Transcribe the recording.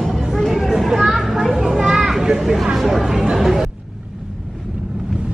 Good thing she saw.